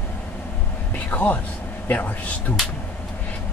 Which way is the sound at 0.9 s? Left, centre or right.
Left.